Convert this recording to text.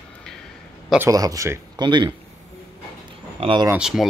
That's what I have to say. Continue. Another one small.